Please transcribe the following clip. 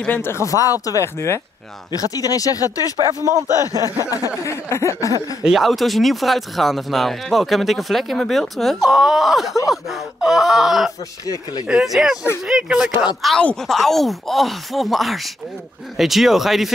Je bent een gevaar op de weg nu, hè? Ja. Nu gaat iedereen zeggen, dus performante. Je auto is er niet op vooruit gegaan vanavond. Wow, ik heb een dikke vlek in mijn beeld. Hè? Oh, Nou, hoe verschrikkelijk dit is echt verschrikkelijk. Auw, auw. Oh, vol mijn aars. Hey Gio, ga je die